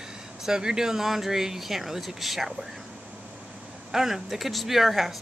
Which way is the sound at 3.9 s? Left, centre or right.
Centre.